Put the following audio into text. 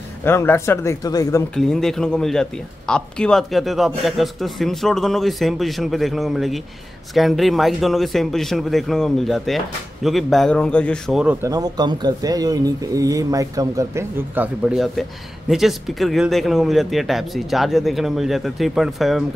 अगर हम left side देखते हैं तो एकदम क्लीन देखने को मिल जाती है। आपकी बात करते हैं तो आप चेक कर सकते हो, सिम स्लॉट दोनों की सेम पोजीशन पे देखने को मिलेगी, सेकेंडरी माइक दोनों की सेम पोजीशन पे देखने को मिल जाते हैं, जो कि बैकग्राउंड का जो शोर होता है ना वो कम करते हैं, जो इन्हीं ये माइक कम करते हैं, जो कि काफ़ी बढ़िया होते हैं। नीचे स्पीकर ग्रिल देखने को मिल जाती है, टाइप सी चार्जर देखने को मिल जाता है, 3.5 mm।